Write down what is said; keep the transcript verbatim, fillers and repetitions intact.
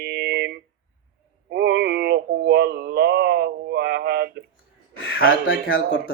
কুল হুয়াল্লাহু আহাদ। হাটা খেয়াল করতে।